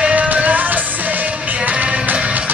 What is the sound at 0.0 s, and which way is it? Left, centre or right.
Music, right.